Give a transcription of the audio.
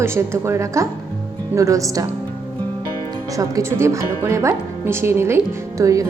ওই সেদ্ধ করে রাখা নুডলসটা। সব কিছু দিয়ে ভালো করে এবার মিশিয়ে নিলেই তৈরি।